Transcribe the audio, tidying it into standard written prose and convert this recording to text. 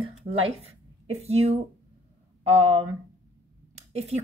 Life. If you